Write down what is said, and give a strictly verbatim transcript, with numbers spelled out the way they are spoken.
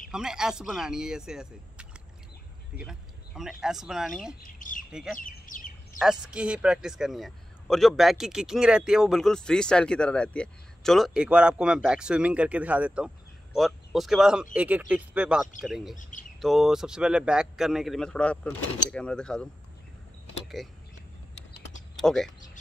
हमने एस बनानी है, जैसे ऐसे, ठीक है ना, हमने एस बनानी है, ठीक है, एस की ही प्रैक्टिस करनी है। और जो बैक की किकिंग रहती है वो बिल्कुल फ्री स्टाइल की तरह रहती है। चलो एक बार आपको मैं बैक स्विमिंग करके दिखा देता हूँ और उसके बाद हम एक एक टिप्स पे बात करेंगे। तो सबसे पहले बैक करने के लिए मैं थोड़ा आपको नीचे कैमरा दिखा दूँ। Okay okay.